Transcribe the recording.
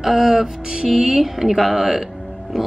Of tea, and you got a little